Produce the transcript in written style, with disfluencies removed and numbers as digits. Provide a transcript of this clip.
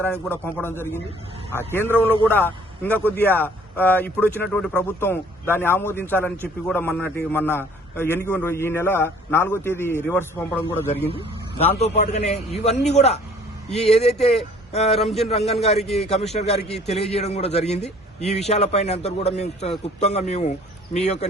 కూడా పంపడం జరిగింది. ఆ కేంద్రంలో కూడా ఇంకా కొద్దిగా ఇప్పుడు వచ్చినటువంటి ప్రభుత్వం దాన్ని ఆమోదించాలని చెప్పి కూడా మొన్న ఈ నెల 4వ తేదీ రివర్స్ పంపడం కూడా జరిగింది. దాంతో పాటుగానే ఇవన్నీ కూడా ఈ ఏదైతే రంజిన్ రంగన్ గారికి, కమిషనర్ గారికి తెలియజేయడం కూడా జరిగింది. ఈ విషయాలపైన అంతా కూడా మేము క్లుప్తంగా మేము మీ యొక్క